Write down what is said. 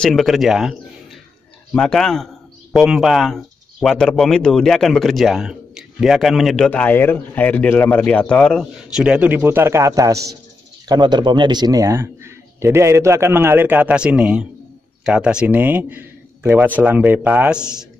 Mesin bekerja, maka pompa water pump itu dia akan bekerja. Dia akan menyedot air di dalam radiator, sudah itu diputar ke atas. Kan water pumpnya di sini ya. Jadi air itu akan mengalir ke atas ini, lewat selang bypass.